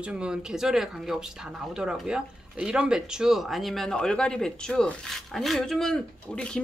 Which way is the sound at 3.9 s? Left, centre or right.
Centre.